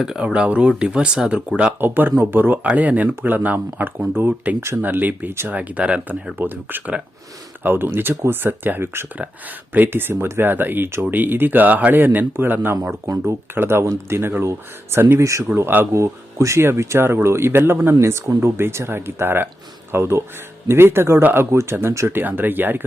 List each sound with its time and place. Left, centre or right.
0.0 s speech: centre
1.8 s speech: right
6.4 s speech: right
9.1 s speech: right
15.2 s speech: right
15.5 s speech: right
16.0 s speech: right
18.0 s speech: right